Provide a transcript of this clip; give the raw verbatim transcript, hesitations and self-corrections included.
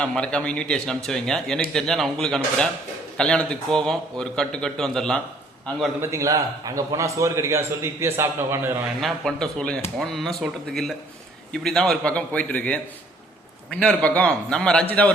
மறக்காமல் இன்விடேஷன் அனுப்பிச்சு வைங்க. எனக்கு தெரிஞ்சால் நான் உங்களுக்கு அனுப்புகிறேன். கல்யாணத்துக்கு போவோம், ஒரு கட்டு கட்டு வந்துடலாம். அங்கே ஒருத்தன் பார்த்தீங்களா, அங்கே போனால் சோறு கிடைக்காது சொல்லி இப்பயே சாப்பிட்டு உட்காந்துக்கிறான். என்ன பண்ணிட்டு சொல்லுங்கள், ஒன்றும் சொல்கிறதுக்கு இல்லை. இப்படி தான் ஒரு பக்கம் போயிட்டுருக்கு. இன்னொரு பக்கம் நம்ம ரஞ்சிதா ஒரு.